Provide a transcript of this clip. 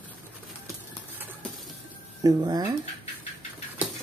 2.